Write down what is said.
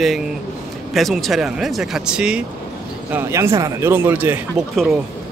배송 차량을 이제 같이 양산하는 이런 걸 이제 목표로.